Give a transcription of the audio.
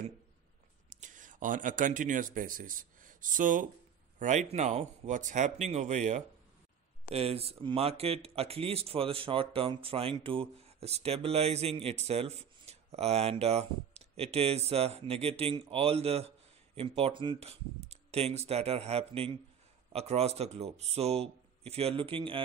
On a continuous basis. So right now what's happening over here is market, at least for the short term, trying to stabilizing itself, and it is negating all the important things that are happening across the globe. So if you are looking